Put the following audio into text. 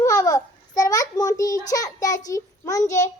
व्हावं. सर्वात मोठी इच्छा त्याची म्हणजे.